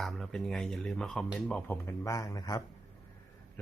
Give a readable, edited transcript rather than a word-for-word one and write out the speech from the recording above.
ามแล้วเป็นไงอย่าลืมมาคอมเมนต์บอกผมกันบ้างนะครับ